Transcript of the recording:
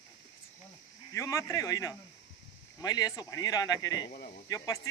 यो मात्रै होइन, मैले यसो भनिरहँदाखेरि यो पश्चिम।